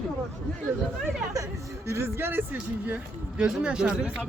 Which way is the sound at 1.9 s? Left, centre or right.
Right.